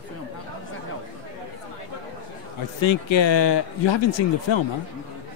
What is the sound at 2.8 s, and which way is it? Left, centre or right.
Speech, left.